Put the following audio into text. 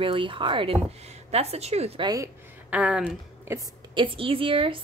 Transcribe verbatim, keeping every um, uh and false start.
Really hard. And that's the truth, right? Um, it's, it's easier.